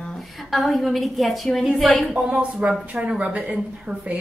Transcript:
Oh, you want me to get you anything? He's like almost trying to rub it in her face.